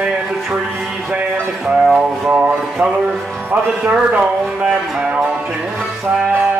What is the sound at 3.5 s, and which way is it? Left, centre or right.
Speech, right.